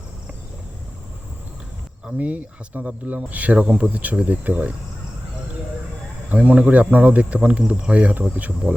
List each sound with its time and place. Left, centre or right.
2.0 s speech: right
6.3 s speech: right